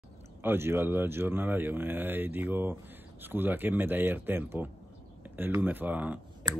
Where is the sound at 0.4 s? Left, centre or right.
Centre.